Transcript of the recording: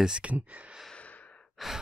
Can.